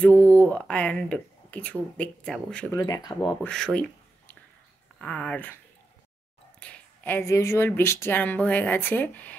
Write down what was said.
জু and কিছু দেখতে যাবো, সেগুলো দেখাবো অবশ্যই। আর অ্যাজ ইউজুয়াল বৃষ্টি আরম্ভ হয়ে গেছে।